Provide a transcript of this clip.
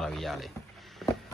Maravilla, Ale.